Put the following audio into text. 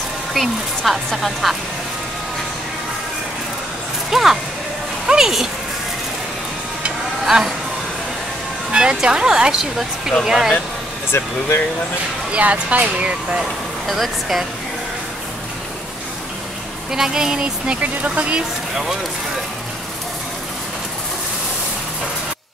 Cream top stuff on top. Yeah, honey. The donut actually looks pretty good. Lemon? Is it blueberry lemon? Yeah, it's probably weird, but it looks good. You're not getting any snickerdoodle cookies? I was, but...